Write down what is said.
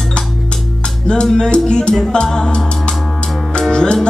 Ne me quittez pas, je.